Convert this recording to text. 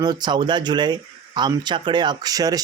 14 जुलै आमच्याकडे अक्षर.